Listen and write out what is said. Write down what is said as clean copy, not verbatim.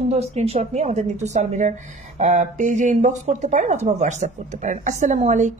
সুন্দর স্ক্রিনশট নিয়ে আমাদের নিতু সালমিরার পেজে ইনবক্স করতে পারেন অথবা হোয়াটসঅ্যাপ করতে পারেন। আসসালামু আলাইকুম।